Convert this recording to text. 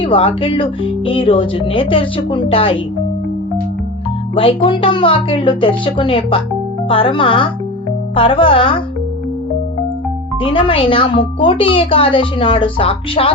వాకిళ్ళు ఈ రోజునే తెరుచుకుంటాయి. వైకుంఠం వాకిళ్ళు తెరుచుకునే పర్వ దినమైన ముక్కోటి ఏకాదశి నాడు సాక్షాత్.